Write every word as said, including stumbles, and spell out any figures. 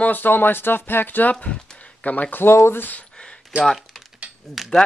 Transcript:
Almost all my stuff packed up. Got my clothes. Got that.